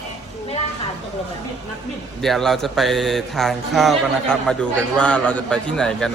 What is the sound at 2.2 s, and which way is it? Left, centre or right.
Speech, centre.